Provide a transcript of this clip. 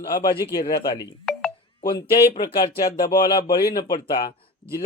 करण्यात आली. कोणत्याही प्रकारच्या दबावाला बळी न पडता जिल्हा.